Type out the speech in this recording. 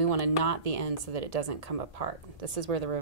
We want to knot the end so that it doesn't come apart. This is where the